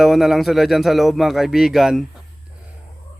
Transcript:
Na lang sila dyan sa loob, mga kaibigan.